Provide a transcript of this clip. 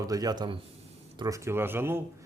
Я там трошки лажанув.